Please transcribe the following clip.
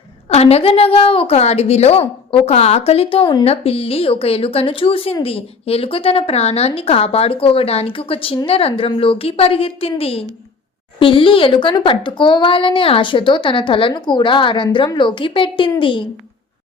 అనగనగా ఒక అడవిలో ఒక ఆకలితో ఉన్న పిల్లి ఒక ఎలుకను చూసింది. ఎలుక తన ప్రాణాన్ని కాపాడుకోవడానికి ఒక చిన్న రంధ్రంలోకి పరిగెత్తింది. పిల్లి ఎలుకను పట్టుకోవాలనే ఆశతో తన తలను కూడా ఆ రంధ్రంలోకి పెట్టింది.